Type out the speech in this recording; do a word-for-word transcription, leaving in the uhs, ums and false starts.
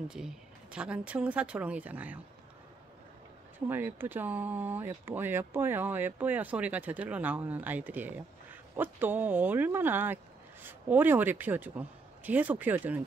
작은 청사초롱이잖아요. 정말 예쁘죠. 예뻐요, 예뻐요, 예뻐요. 소리가 저절로 나오는 아이들이에요. 꽃도 얼마나 오래오래 피워주고 계속 피워주는지.